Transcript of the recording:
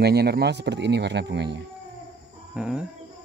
Bunganya normal seperti ini warna bunganya.